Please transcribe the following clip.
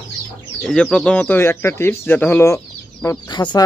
এই যে প্রথমত একটা টিপস, যেটা হলো খাঁচা।